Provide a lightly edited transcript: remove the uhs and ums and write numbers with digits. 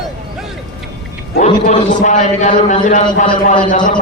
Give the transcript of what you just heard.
ఊరుకోని సుబ్బారెడ్డి గారు, నందిరాజుపాలెం వారి జత.